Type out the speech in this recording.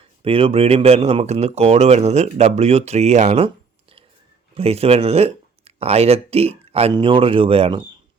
അപ്പോൾ ഈ ഒരു ബ്രീഡിംഗ് പെയറിന് നമുക്കിന്ന് കോഡ് വരുന്നത് W3 ആണ്. പ്രൈസ് വരുന്നത് 1500 രൂപയാണ്.